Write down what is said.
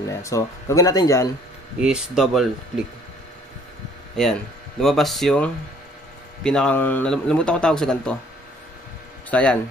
Na yan. So, gagawin natin dyan is double click. Ayan. Lumabas yung pinakang, nalimutan ko tawag sa ganito. Basta ayan.